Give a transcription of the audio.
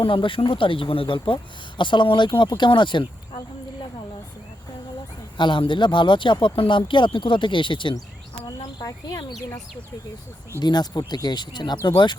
আমরা শুনবো তারই জীবনের গল্প। আসসালামু আলাইকুম আপু, কেমন আছেন? আলহামদুলিল্লাহ ভালো আছি, আপনারা ভালো আছেন? আলহামদুলিল্লাহ ভালো আছি। আপু, আপনার নাম কি আর আপনি কোথা থেকে এসেছেন? আমার নাম পাখি, আমি দিনাজপুর থেকে এসেছি। দিনাজপুর থেকে এসেছেন। আপনার বয়স?